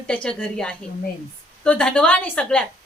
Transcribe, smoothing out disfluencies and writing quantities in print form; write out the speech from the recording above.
त्याच्या घरी आहे. आमेन. तो धनवान आहे सगळ्यात.